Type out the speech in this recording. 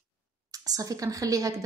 صافي كنخليه هكذا.